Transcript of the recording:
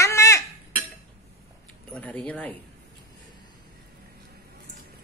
Sama. Tuan harinya lain.